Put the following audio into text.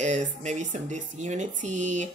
Is maybe some disunity.